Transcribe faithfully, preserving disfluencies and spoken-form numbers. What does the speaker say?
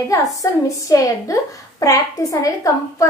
అస్సలు మిస్ చేయొద్దు. ప్రాక్టీస్ అనేది కంపల్సరీ.